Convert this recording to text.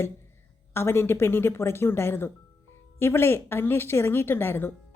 അവൻ എന്റെ പെണ്ണിന്റെ പുറകെ ഉണ്ടായിരുന്നു. ഇവളെ അന്വേഷിച്ച് ഇറങ്ങിയിട്ടുണ്ടായിരുന്നു.